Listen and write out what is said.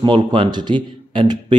Small quantity and